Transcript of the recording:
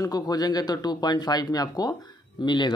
को खोजेंगे तो 2.5 में आपको मिलेगा।